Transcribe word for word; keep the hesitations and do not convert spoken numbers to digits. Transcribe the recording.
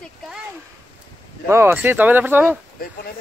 Se cae. No, sí, también la persona.